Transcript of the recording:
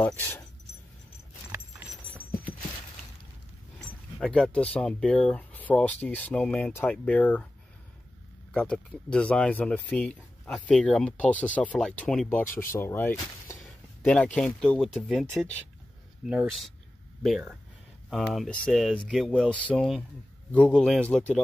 Bucks. I got this on bear, Frosty snowman type bear. Got the designs on the feet. I figure I'm gonna post this up for like 20 bucks or so, right? Then I came through with the vintage nurse bear. It says get well soon. Google Lens looked it up.